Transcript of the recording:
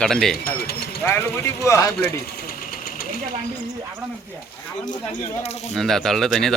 കടന്റെ എന്താ തള്ളു തന്നെ.